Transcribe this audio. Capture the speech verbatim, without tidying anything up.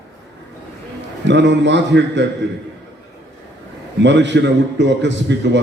ನಾನು ಒಂದು ಮಾತು ಹೇಳ್ತಾ ಇರ್ತೀನಿ, ಮನುಷ್ಯನ ಹುಟ್ಟು ಆಕಸ್ಮಿಕವಾದ.